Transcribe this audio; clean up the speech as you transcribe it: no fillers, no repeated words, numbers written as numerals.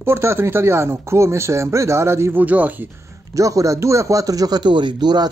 Portato in italiano, come sempre, dalla DV Giochi. Gioco da 2 a 4 giocatori, durata